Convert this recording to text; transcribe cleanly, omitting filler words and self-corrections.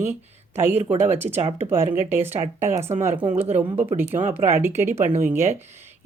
தயிர் கூட வச்சு சாப்பிட்டு பாருங்கள். டேஸ்ட் அட்டகாசமாக இருக்கும். உங்களுக்கு ரொம்ப பிடிக்கும். அப்புறம் அடிக்கடி பண்ணுவீங்க.